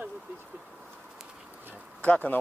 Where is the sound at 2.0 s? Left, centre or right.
Left.